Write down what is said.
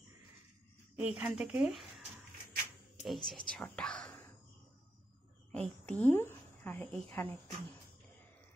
এইখান থেকে এই যে 6টা, এই 3 আর এইখানে 3।